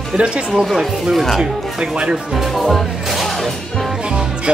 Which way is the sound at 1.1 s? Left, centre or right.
Centre.